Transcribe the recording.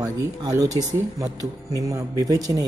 ಆಲೋಚಿಸಿ ಮತ್ತು ನಿಮ್ಮ ವಿವೇಚನೆ.